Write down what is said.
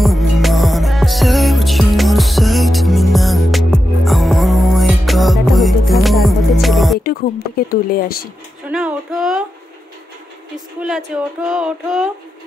In the morning. Say what you wanna say to me now. I wanna wake up with you in the morning. ছেলেকে একটু ঘুম থেকে তুলে আসি। শোনা, ওঠো, স্কুল আছে, ওঠো ওঠো।